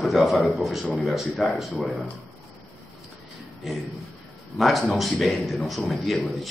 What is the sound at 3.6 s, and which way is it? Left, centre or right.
A man's voice, centre.